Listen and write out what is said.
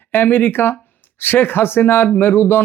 America Sheikh হাসিনার মেরুদণ্ড।